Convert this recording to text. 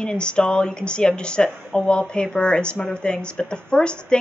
Install. You can see I've just set a wallpaper and some other things, but the first thing